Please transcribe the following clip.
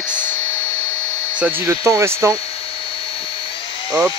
Ça dit le temps restant. Hop.